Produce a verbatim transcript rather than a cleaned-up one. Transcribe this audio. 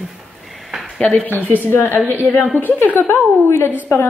Regardez, puis il fait si Ah, il y avait un cookie quelque part ou il a disparu?